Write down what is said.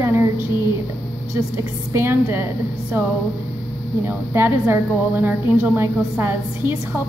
Energy just expanded. So, you know, that is our goal. And Archangel Michael says he's helped.